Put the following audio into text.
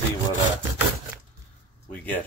See what we get.